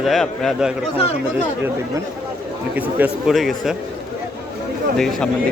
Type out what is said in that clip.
যায়, আপনারা দয়া করে ক্ষমা সুন্দর দৃষ্টিতে দেখবেন। কিছু পেঁয়াজ পড়ে গেছে, দেখি সামনের দিকে।